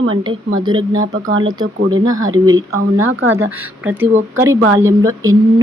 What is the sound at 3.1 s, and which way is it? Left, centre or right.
Speech, right.